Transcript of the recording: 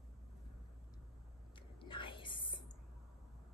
Nice.